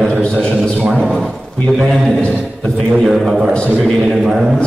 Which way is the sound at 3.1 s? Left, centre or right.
Centre.